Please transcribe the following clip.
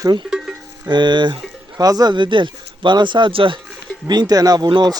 Fazla da değil. Bana sadece 1000 tane abone olsa.